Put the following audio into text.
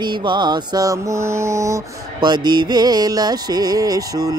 నివాసము 10,000 శేషుల.